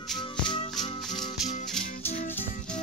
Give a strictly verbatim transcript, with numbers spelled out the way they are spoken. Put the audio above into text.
(no speech)